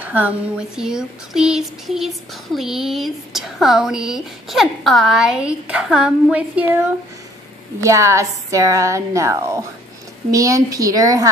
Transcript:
Come with you? Please, please, please, Tony. Can I come with you? Yeah, Sarah, no. Me and Peter